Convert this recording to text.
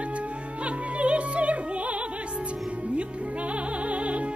Одну суровость неправду.